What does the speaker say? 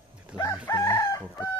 Ini telah mi fel a,